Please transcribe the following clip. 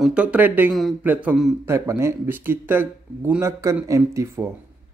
Untuk trading platform type ni, biskita gunakan MT4.